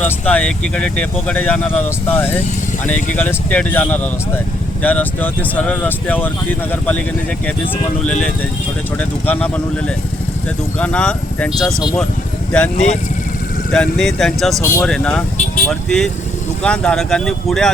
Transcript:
रस्ता आहे, एकीकडे डेपोकडे जाणारा रस्ता आहे आणि एकीकडे स्टेट जाणारा रस्ता आहे. त्या रस्त्यावरती, सरळ रस्त्यावरती नगरपालिकेने जे कॅबिन्स बनवलेले आहेत, ते छोटे छोटे दुकानं बनवलेले आहेत, ते दुकानं त्यांच्यासमोर त्यांनी त्यांनी त्यांच्यासमोर आहे ना, वरती दुकानधारकांनी पुढे.